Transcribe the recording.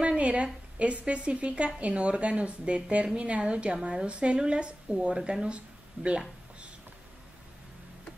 Manera específica en órganos determinados llamados células u órganos blancos.